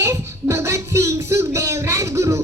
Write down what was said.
Bhagat Singh, Sukhdev, Rajguru.